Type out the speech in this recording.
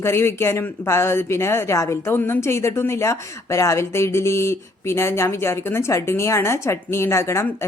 കറി വെക്കാനും പിന്നെ രാവിലത്തെ ഒന്നും ചെയ്തിട്ടൊന്നുമില്ല. അപ്പോൾ രാവിലത്തെ ഇഡ്ഡലി, പിന്നെ ഞാൻ വിചാരിക്കുന്ന ചട്നിയാണ്, ചട്നി ഉണ്ടാക്കണം.